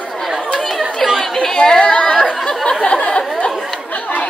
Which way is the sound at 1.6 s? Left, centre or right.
Left.